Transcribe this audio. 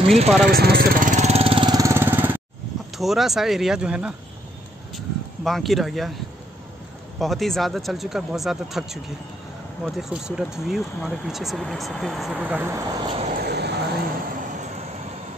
मिल पा रहा है वो समझ से बाहर। अब थोड़ा सा एरिया जो है ना बाकी रह गया है, बहुत ही ज़्यादा चल चुका है, बहुत ज़्यादा थक चुकी है। बहुत ही खूबसूरत व्यू हमारे पीछे से भी देख सकते हैं, जैसे कि गाड़ी आ रही है।